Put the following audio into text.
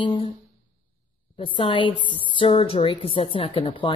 Besides surgery, because that's not going to apply.